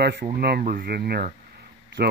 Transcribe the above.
Special numbers in there. So.